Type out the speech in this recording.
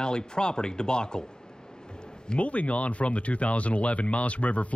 Valley property debacle. Moving on from the 2011 Mouse River.